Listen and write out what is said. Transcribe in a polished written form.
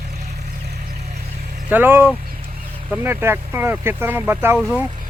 ચલો, તમને ટ્રેક્ટર ખેતરમાં બતાવું છું.